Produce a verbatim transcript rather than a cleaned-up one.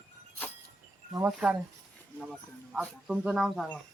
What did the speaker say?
नमस्कार. नमस्कार. आप- तुमचं नाव सांगा.